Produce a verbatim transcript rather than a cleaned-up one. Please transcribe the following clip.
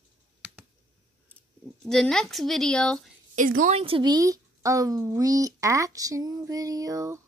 The next video is going to be a reaction video.